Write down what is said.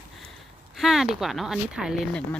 5ดีกว่าเนาะ อันนี้ถ่ายเลนส์หนึ่งมัน